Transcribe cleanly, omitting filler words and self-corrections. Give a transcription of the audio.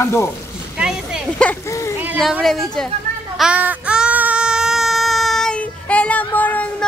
Cállese. No, hombre, bicho. Ah, ay, el amor no.